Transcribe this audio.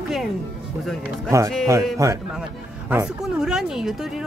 園ご存知ですか？はい。 J マートも上がって、あそこの裏にゆとり。